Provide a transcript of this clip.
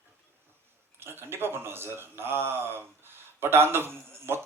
கண்டிப்பாக பண்ணுவேன் சார் நான். பட் அந்த மொத்த